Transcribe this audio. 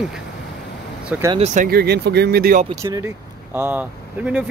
So Candice, thank you again for giving me the opportunity. Let me know if